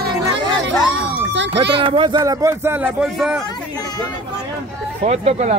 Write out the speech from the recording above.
Muestren la bolsa, la bolsa, la bolsa. Foto con la